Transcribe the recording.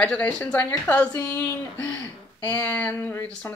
Congratulations on your closing. And we just want to